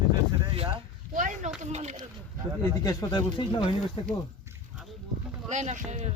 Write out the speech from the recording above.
ওই নতুন মন্দির। এদিকে আসবো তাই বলছিস না ওখানে বসে থাকবো? লাইন।